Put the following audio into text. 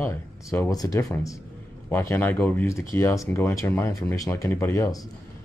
So what's the difference? Why can't I go use the kiosk and go enter my information like anybody else?